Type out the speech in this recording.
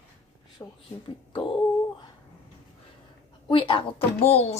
So here we go. We out the Bulls.